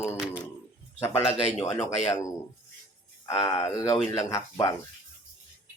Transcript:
Sa palagay nyo, ano kayang gagawin lang hakbang?